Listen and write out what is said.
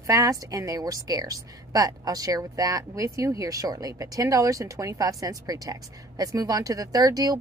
Fast and they were scarce, but I'll share with that with you here shortly. But $10.25 pre-tax. Let's move on to the third deal.